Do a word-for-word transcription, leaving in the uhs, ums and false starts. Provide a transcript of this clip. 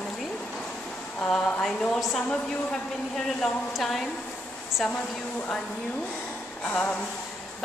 Uh, I know some of you have been here a long time, some of you are new. Um,